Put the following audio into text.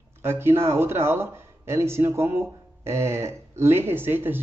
Aqui na outra aula, ela ensina como ler receitas.